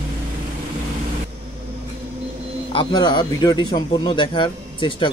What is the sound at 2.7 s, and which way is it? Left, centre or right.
Speech, centre.